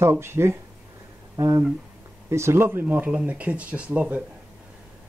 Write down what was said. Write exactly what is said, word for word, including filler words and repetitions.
Helps you. Um, it's a lovely model and the kids just love it.